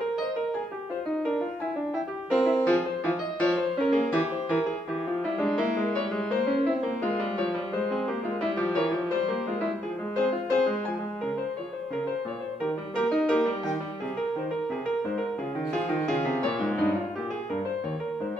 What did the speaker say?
(no speech)